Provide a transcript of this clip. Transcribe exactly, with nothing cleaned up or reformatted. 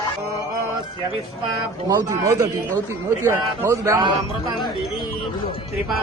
Mouth mouth mouth mouth mouth. Amrutham Divi. త్రిపా.